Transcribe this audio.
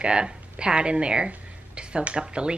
A pad in there to soak up the leak.